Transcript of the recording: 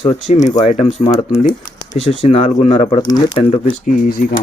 వచ్చి మీకు ఐటమ్స్ మారుతుంది. పీస్ వచ్చి 4.5 పడుతుంది. 10 రూపీస్కి ఈజీగా.